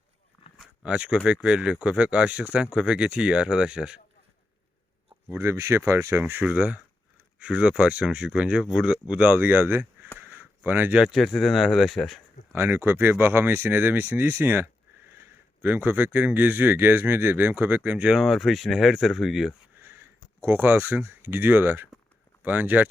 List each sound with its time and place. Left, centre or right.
0.8 s speech: centre
5.3 s speech: right
6.4 s speech: centre
10.2 s a sound: right
11.1 s speech: centre
12.5 s speech: right
18.2 s speech: centre
19.8 s a sound: right
20.6 s speech: right